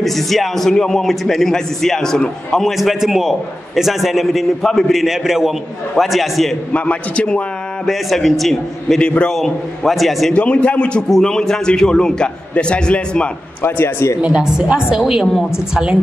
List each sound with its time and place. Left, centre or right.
0.0 s a man's voice: centre
5.0 s a man's voice: centre
6.7 s a man's voice: left
7.8 s a man's voice: centre
10.3 s a man's voice: left
11.1 s a man's voice: centre
13.6 s speech: left
14.2 s a woman's voice: centre